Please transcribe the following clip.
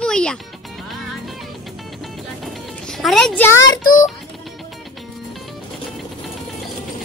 भैया, अरे यार तू।